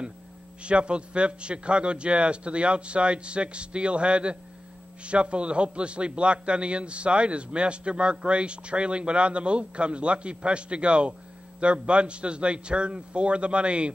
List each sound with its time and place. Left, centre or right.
0.6 s a man's voice: right